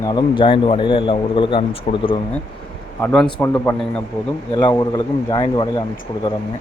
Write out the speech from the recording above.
Joint வாடகையில் எல்லா ஊர்களுக்கும் அனுப்பிச்சி கொடுத்துருவோங்க. அட்வான்ஸ் மட்டும் பண்ணிங்கன்னா போதும், எல்லா ஊர்களுக்கும் ஜாயிண்ட் வாடகையில் அனுப்பிச்சி கொடுத்துறோங்க.